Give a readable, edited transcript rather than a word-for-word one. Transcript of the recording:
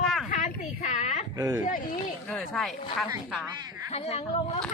คานสี่ขา เออ เชื่ออี เออ ใช่ข้างสีขา หันหลังลงแล้ว